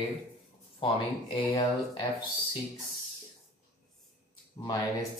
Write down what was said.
Forming AlF6 minus.